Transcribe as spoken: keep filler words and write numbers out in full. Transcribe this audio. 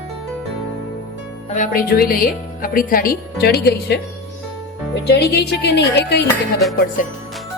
હવે આપણે જોઈ લઈએ, આપણી થાળી ચડી ગઈ છે. ચડી ગઈ છે કે નહીં એ કઈ રીતે ખબર પડશે?